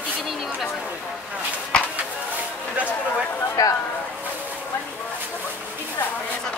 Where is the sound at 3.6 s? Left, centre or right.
Left.